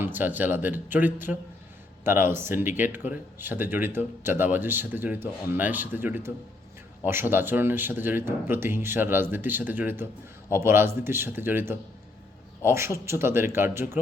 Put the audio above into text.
চামচা চেলাদের চরিত্র, তারাও সিন্ডিকেট করে, সাথে জড়িত, চাঁদাবাজির সাথে জড়িত, অন্যায়ের সাথে জড়িত, অসৎ আচরণের সাথে জড়িত, প্রতিহিংসার রাজনীতির সাথে জড়িত, অপরাজনীতির সাথে জড়িত, অস্বচ্ছ তাদের কার্যক্রম।